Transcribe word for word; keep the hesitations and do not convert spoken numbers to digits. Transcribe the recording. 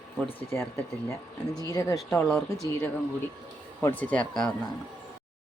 പൊടിച്ച് ചേർത്തിട്ടില്ല. ജീരകം ഇഷ്ടമുള്ളവർക്ക് ജീരകം കൂടി പൊടിച്ച് ചേർക്കാവുന്നതാണ്.